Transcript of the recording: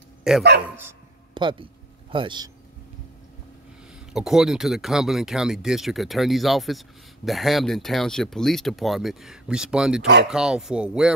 Evidence. Puppy, hush. According to the Cumberland County District Attorney's Office, the Hambden Township Police Department responded to a call for a